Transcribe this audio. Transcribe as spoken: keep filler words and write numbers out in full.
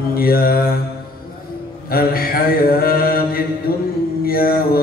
Ya al-hayatid dunya.